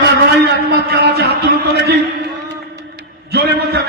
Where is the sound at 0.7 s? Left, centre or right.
Right.